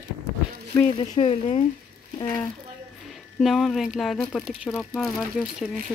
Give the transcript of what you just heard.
Bir de şöyle neon renklerde patik çoraplar var. Göstereyim.